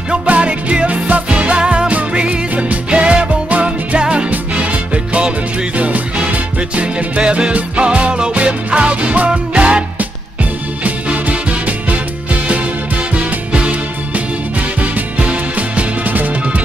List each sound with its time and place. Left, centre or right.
0.3 s music: right
10.8 s music: right
13.1 s music: right
16.1 s music: right